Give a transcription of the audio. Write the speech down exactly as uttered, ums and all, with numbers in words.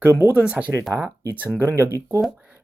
그 모든 사실을 다 이 증거능력 있고.